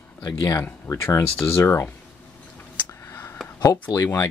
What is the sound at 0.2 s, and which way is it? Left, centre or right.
Speech, left.